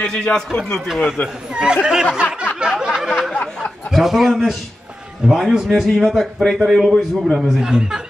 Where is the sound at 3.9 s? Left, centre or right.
Centre.